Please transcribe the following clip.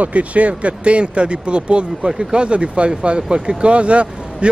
Che cerca, tenta di proporvi qualche cosa, di farvi fare qualche cosa. Io